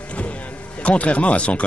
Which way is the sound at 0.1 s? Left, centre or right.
Left.